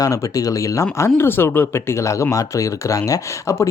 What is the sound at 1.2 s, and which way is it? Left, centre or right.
Speech, left.